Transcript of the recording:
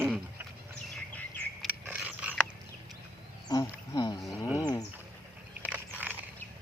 อื้อหือ